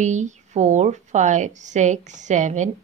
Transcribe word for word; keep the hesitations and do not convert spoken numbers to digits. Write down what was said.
Three, four, five, six, seven.